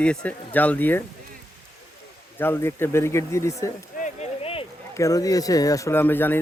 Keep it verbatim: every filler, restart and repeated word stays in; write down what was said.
দিয়েছে জাল দিয়ে, জাল দিয়ে একটা ব্যারিকেড দিয়ে দিছে। কেন দিয়েছে আসলে আমি জানি।